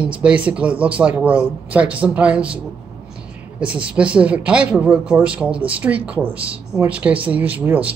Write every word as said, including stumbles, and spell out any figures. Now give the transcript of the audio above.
Basically it looks like a road. In fact, sometimes it's a specific type of road course called the street course, in which case they use real